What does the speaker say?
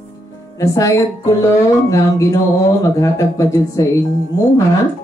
Nasayod ko lo nga ang Ginoo maghatag pa jud sa imuha.